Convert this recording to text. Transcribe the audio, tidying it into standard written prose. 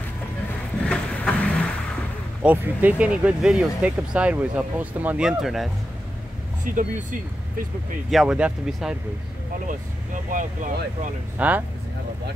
Oh, if you take any good videos, take them sideways. I'll post them on the internet. CWC Facebook page. Yeah, would have to be sideways. Follow us, Club Wild Crawlers. Huh?